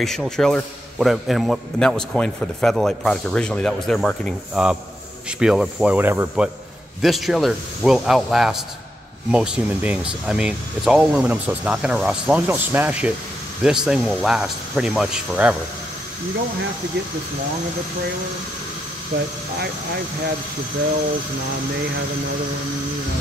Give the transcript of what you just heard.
Trailer. And that was coined for the Featherlite product originally. That was their marketing spiel or ploy, whatever. But this trailer will outlast most human beings. I mean, it's all aluminum, so it's not going to rust. As long as you don't smash it, this thing will last pretty much forever. You don't have to get this long of a trailer, but I've had Chevelles, and I may have another one, you know,